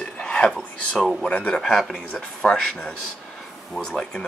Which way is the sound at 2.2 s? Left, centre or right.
Centre.